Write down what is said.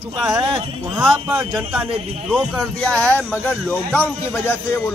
चुका है, वहाँ पर जनता ने विद्रोह कर दिया है, मगर लॉकडाउन की वजह से वो।